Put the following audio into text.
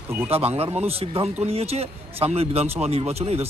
তো গোটা বাংলার মানুষ সিদ্ধান্ত নিয়েছে সামনের বিধানসভা নির্বাচনে এদের।